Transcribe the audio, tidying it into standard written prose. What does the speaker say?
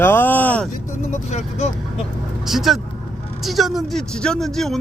야, 이제 뜯는 것도 잘 뜯어. 진짜 찢었는지 지졌는지.